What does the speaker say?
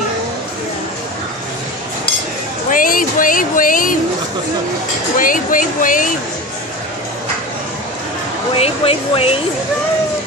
Wave, wave, wave. Wave, wave, wave. Wave, wave, wave.